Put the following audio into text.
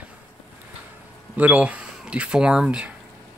Little deformed.